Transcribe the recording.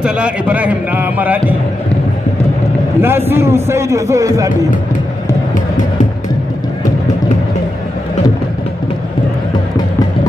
Murtala Ibrahim na Maradi. Nasiru Saidu ya zo ya zaɓe.